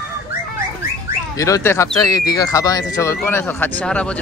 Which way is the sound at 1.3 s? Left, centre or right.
Centre.